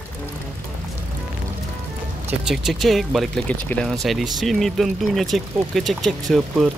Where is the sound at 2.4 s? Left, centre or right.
Centre.